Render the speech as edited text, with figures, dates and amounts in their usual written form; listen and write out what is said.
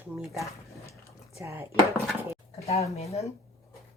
입니다. 자, 이렇게 그 다음에는.